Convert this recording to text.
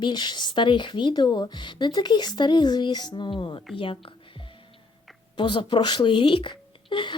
Більш старих відео. Не таких старих, звісно, як позапрошлий рік.